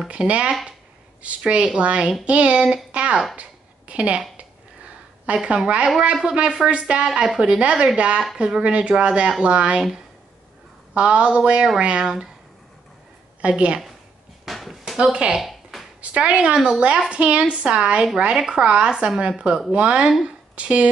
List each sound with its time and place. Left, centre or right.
0.1 s a woman's voice: centre
3.3 s a sound: right
6.2 s a woman's voice: centre
11.0 s a woman's voice: centre
13.4 s a woman's voice: centre
14.4 s a sound: centre
16.0 s a woman's voice: centre
20.1 s a woman's voice: centre
20.5 s a woman's voice: centre